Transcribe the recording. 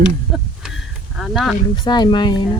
เอาเนาะ เป็นลูกชายใหม่เนาะ